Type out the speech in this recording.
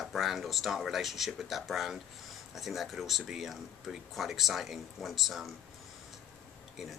Brand or start a relationship with that brand. I think that could also be quite exciting once you know.